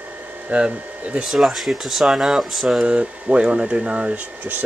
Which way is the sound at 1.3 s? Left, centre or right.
Centre.